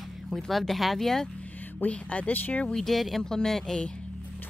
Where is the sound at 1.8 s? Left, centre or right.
Left.